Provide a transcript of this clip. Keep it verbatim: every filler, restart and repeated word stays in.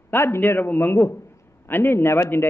다 진짜로 망고 아니 내가 진짜.